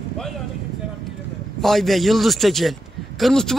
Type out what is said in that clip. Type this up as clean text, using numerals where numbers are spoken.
Vay be Yıldız Tekel. Kırmızı.